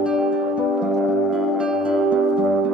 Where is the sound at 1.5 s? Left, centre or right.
Centre.